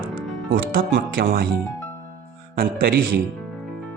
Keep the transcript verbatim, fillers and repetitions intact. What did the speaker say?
उठतात मग केव्हाही. आणि तरीही.